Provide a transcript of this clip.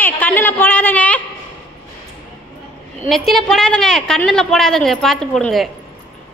கண்ணுல போடாதங்க, நெத்தியில போடாதங்க, கண்ணுல போடாதங்க, பார்த்து போடுங்க.